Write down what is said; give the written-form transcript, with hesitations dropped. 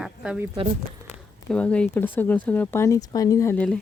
आता बी परत हे बघा, इकडं सगळं सगळं पाणीच पाणी झालेलं आहे.